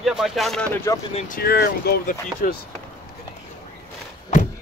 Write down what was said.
Get my cameraman to jump in the interior and we'll go over the features.